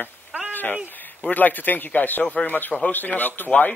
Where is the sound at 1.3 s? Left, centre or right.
Left.